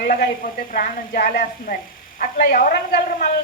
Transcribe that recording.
నల్లగా అయిపోతే ప్రాణం జాలేస్తుందని. అట్లా ఎవరనగలరు మనల్ని?